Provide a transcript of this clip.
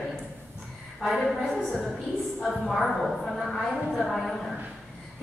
By the presence of a piece of marble from the island of Iona.